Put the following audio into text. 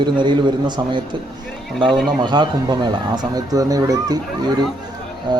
ഒരു നിലയിൽ വരുന്ന സമയത്ത് ഉണ്ടാകുന്ന മഹാകുംഭമേള, ആ സമയത്ത് തന്നെ ഇവിടെ എത്തി ഈ ഒരു.